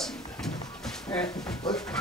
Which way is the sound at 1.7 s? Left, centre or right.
Centre.